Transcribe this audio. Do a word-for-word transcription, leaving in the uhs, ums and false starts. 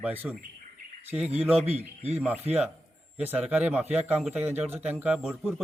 भायसून. ही lobby, ही mafia, हे सरकार हे माफियाक काम करता, तेंच्या कडसून तांकां भरपूर.